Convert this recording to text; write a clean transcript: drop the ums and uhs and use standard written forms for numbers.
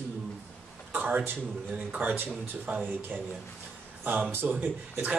To Khartoum, and then Khartoum to finally Kenya. So it's kind